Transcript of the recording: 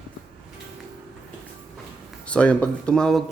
So ayun, pag tumawag